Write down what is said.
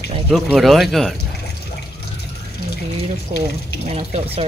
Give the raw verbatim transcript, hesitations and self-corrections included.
Look what I got. Beautiful. I mean, I felt sorry.